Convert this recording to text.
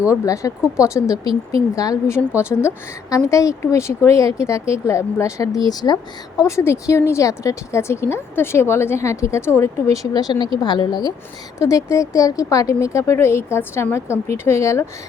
ওর blusher খুব পছন্দ, pink pink গাল ভীষণ পছন্দ। আমি তাই একটু বেশি করেই আর কি তাকে ব্লাশার দিয়েছিলাম। অবশ্য দেখিও নি যে এতটা ঠিক আছে কি না। তো সে বলে যে হ্যাঁ ঠিক আছে, ওর একটু বেশি ব্লাশার নাকি ভালো লাগে। তো দেখতে দেখতে আর কি পার্টি মেকআপেরও এই কাজটা আমার কমপ্লিট হয়ে গেল।